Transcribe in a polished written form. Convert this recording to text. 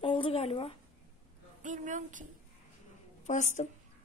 Oldu galiba. Bilmiyorum ki. Bastım.